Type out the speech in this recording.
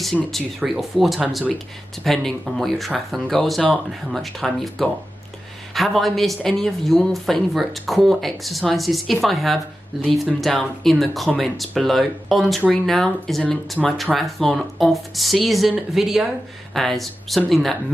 It to 3 or 4 times a week, depending on what your triathlon goals are and how much time you've got. Have I missed any of your favorite core exercises? If I have, leave them down in the comments below. On screen now is a link to my triathlon off-season video as something that